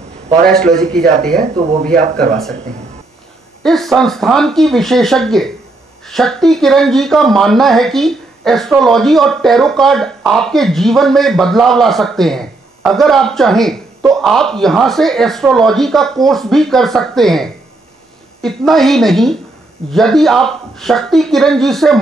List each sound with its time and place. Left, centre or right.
0.5 s speech: centre
1.4 s speech: right
3.6 s speech: centre